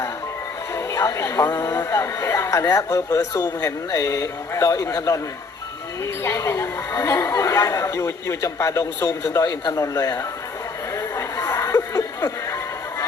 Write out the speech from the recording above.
อ๋อ อันเนี้ยเพอเพอซูมเห็นไอ้ดอยอินทนนท์ ย้ายไปแล้ว อยู่จำปาดงซูมถึงดอยอินทนนท์เลยฮะ